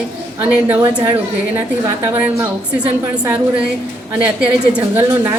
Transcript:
અને નવા ઝાડ ઉગે, એનાથી વાતાવરણમાં ઓક્સિજન પણ સારું રહે અને અત્યારે જે જંગલનો નાશ.